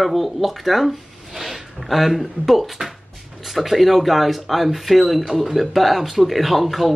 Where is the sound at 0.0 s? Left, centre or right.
Centre.